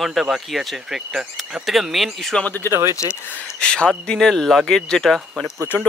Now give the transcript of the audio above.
ঘন্টা বাকি আছে ট্রেকটা। সবথেকে মেন ইস্যু আমাদের যেটা হয়েছে, 7 দিনের লাগেজ যেটা মানে প্রচণ্ড।